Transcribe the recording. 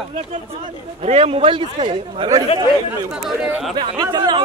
अरे मोबाइल किसका है?